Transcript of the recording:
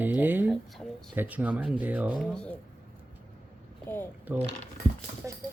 30, 대충 하면 안 돼요. 30, 1. 또.